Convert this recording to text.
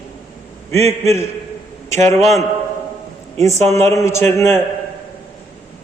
Büyük bir kervan insanların içerine.